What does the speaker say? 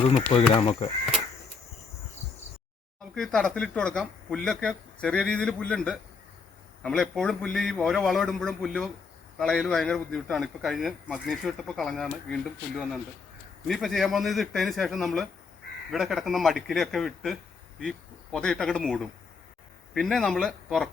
30 ഗ്രാമൊക്കെ നമുക്ക് ഈ തടത്തിലിട്ട് കൊടുക്കാം. പുല്ലൊക്കെ ചെറിയ രീതിയിൽ പുല്ലുണ്ട്. നമ്മളെപ്പോഴും പുല്ല് ഈ ഓരോ വളം ഇടുമ്പോഴും പുല്ല് കളയൽ ഭയങ്കര ബുദ്ധിമുട്ടാണ്. ഇപ്പോൾ കഴിഞ്ഞ് മഗ്നീഷ്യം ഇട്ടപ്പോൾ കളഞ്ഞാണ്, വീണ്ടും പുല്ല് വന്നിട്ടുണ്ട്. ഇനിയിപ്പോൾ ചെയ്യാൻ പോകുന്നത് ഇത് ഇട്ടതിന് ശേഷം നമ്മൾ ഇവിടെ കിടക്കുന്ന മടിക്കിലൊക്കെ വിട്ട് ഈ പൊതയിട്ട് അങ്ങോട്ട് മൂടും. പിന്നെ നമ്മൾ തുറക്കും.